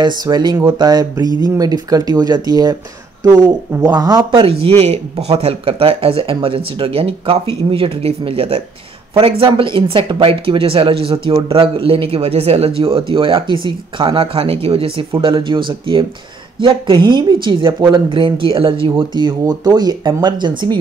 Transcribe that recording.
Swelling होता है, breathing में डिफ़िकल्टी हो जाती है, तो वहाँ पर ये बहुत हेल्प करता है as a emergency drug, यानी काफ़ी इमीडिएट रिलीफ मिल जाता है। For example insect bite की वजह से एलर्जीज होती हो, ड्रग लेने की वजह से एलर्जी होती हो, या किसी खाना खाने की वजह से फूड एलर्जी हो सकती है, या कहीं भी चीज़ या पोलन ग्रेन की एलर्जी होती हो, तो ये इमरजेंसी में।